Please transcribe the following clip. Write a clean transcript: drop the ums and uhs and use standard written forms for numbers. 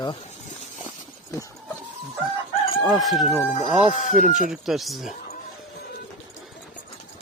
Ya. Dur. Aferin oğlum. Aferin çocuklar size.